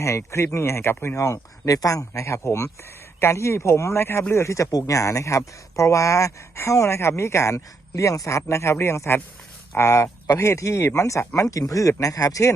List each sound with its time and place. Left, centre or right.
0.0 s speech: left
4.7 s speech: left